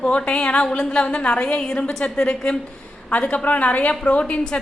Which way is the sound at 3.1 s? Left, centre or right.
Left.